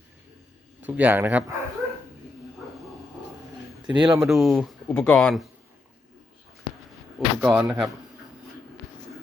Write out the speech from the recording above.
ทุกอย่างนะครับ ทีนี้เรามาดูอุปกรณ์นะครับ